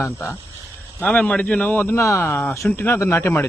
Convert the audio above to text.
ಅಂತ ನಾವೇನ್ ಮಾಡಿದ್ವಿ, ನಾವು ಅದನ್ನ ಶುಂಠಿನ ಅದನ್ನ ನಾಟಿ ಮಾಡಿದ್ವಿ.